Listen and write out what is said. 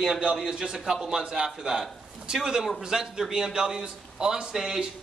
BMWs just a couple months after that. Two of them were presented their BMWs on stage.